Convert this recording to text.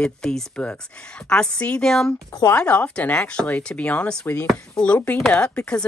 These books. I see them quite often, actually, to be honest with you. A little beat up because